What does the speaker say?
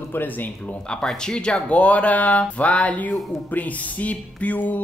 Por exemplo, a partir de agora vale o princípio